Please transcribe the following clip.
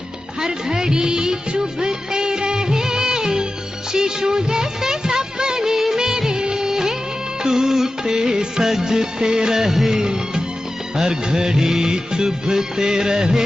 हर घड़ी चुभते रहे शीशों जैसे सपने मेरे। टूटे सजते रहे, हर घड़ी चुभते रहे।